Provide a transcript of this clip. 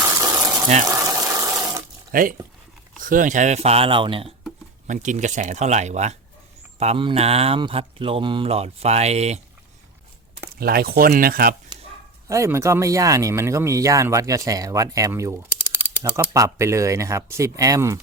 เนี่ย เฮ้ย เครื่องใช้ไฟฟ้าเราเนี่ย มันกินกระแสเท่าไหร่วะ ปั๊มน้ำพัดลมหลอดไฟ หลายคนนะครับ เอ้ยมันก็ไม่ยากนี่ มันก็มีย่านวัดกระแสวัดแอมป์อยู่ แล้วก็ปรับไปเลยนะครับ 10 แอมป์